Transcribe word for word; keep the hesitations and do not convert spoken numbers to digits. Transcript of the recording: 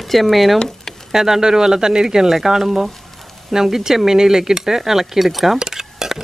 ചെമ്മീനും ഏതാണ്ട് ഒരുപോലെ തന്നെ ഇരിക്കണല്ലേ കാണുമ്പോൾ. നമുക്ക് ചെമ്മീനിലേക്കിട്ട് ഇളക്കിയെടുക്കാം.